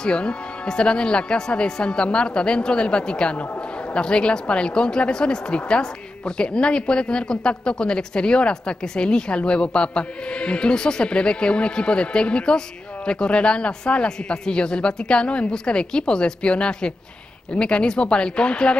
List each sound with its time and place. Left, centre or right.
0.0 s speech: centre